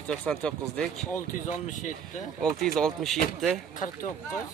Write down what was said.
99lik 667 667 49.